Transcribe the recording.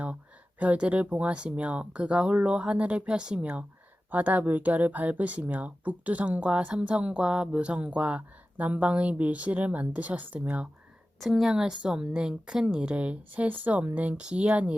별들을 봉하시며 그가 홀로 하늘을 펴시며 바다 물결을 밟으시며 북두성과 삼성과 묘성과 남방의 밀실을 만드셨으며 측량할 수 없는 큰 일을 셀 수 없는 기이한.